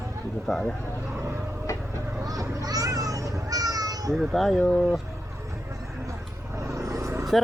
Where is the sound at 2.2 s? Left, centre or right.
Right.